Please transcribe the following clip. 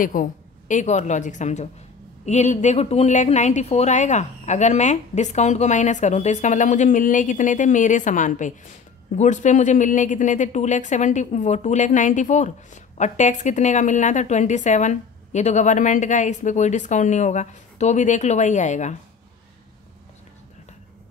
देखो एक और लॉजिक समझो, ये देखो 2,94,000 आएगा। अगर मैं डिस्काउंट को माइनस करूं तो इसका मतलब मुझे मिलने कितने थे मेरे सामान पे, गुड्स पे मुझे मिलने कितने थे 2,70, वो 2,94,000, और टैक्स कितने का मिलना था 27। ये तो गवर्नमेंट का है, इस पर कोई डिस्काउंट नहीं होगा, तो भी देख लो वही आएगा।